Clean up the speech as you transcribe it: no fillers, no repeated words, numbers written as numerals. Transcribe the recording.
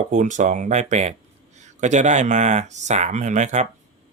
คูณ2ได้8ก็จะได้มา3เห็นไหมครับ